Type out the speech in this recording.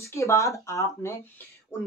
उसके बाद आपने उन